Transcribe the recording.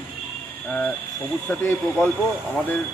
সবুজ সাথী এই প্রকল্প আমাদের।